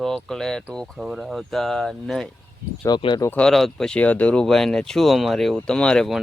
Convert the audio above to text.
ચોકલેટો ખવડાવતા નહીં. ચોકલેટો ખવડાવો પછી આ ધરુભાઈને છું અમારે એવું તમારે પણ.